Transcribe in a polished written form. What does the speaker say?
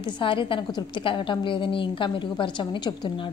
ప్రతిసారీ తనకు తృప్తి కలగటం లేదని, ఇంకా మెరుగుపరచమని చెబుతున్నాడు.